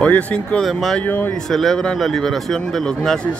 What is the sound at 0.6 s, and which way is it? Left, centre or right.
Speech, centre.